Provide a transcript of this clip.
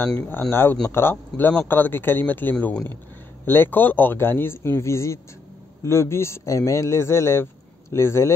نعاود نقرا بلا ما نقرا ديك الكلمات اللي ملونين. L'école organise une visite. Le bus emmène les élèves. Les élèves.